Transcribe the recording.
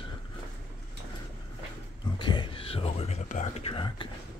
Okay, so we're going to backtrack.